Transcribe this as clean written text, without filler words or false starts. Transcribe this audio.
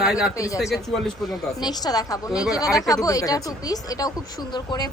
Size 38 থেকে 44 পর্যন্ত আছে। নেক্সটটা দেখাবো, নেক্সট যেটা দেখাবো এটা টু পিস, এটাও খুব সুন্দর করে।